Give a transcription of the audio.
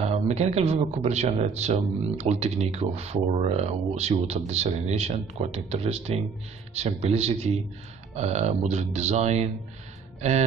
Mechanical vapor compression, it's old technique for seawater desalination, quite interesting, simplicity, moderate design.